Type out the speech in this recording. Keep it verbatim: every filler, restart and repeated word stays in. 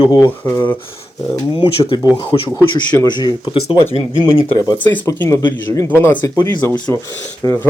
Його е, е, мучити, бо хочу, хочу ще ножі потестувати, він, він мені треба. Цей спокійно доріже. Він дванадцять порізав, ось о, е,